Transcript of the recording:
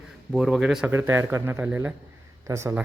Bore वगैरे सगळे तयार करण्यात आलेलं आहे. तर चला.